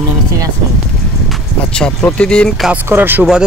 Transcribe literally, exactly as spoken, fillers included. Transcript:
আচ্ছা, প্রতিদিন কাজ করার সুবাদে।